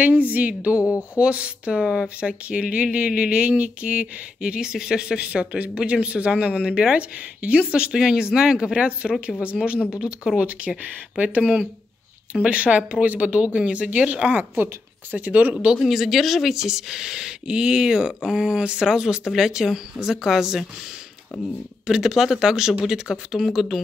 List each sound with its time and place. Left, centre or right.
0.0 s speech: right
0.7 s speech: left
1.1 s speech: centre
14.5 s speech: right
15.8 s speech: centre
21.8 s speech: centre